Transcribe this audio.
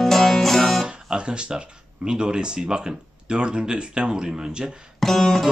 La, la. Arkadaşlar mi do re si, bakın dördünü de üstten vurayım önce. Mi, do,